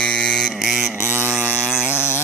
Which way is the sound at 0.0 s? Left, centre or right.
Centre.